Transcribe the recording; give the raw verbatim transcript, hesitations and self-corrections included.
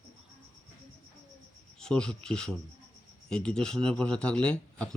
চৌষট্টি সন। এই দুটো সনের পয়সা থাকলে আপনি।